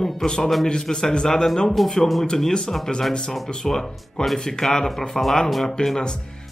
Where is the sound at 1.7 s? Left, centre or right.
Centre.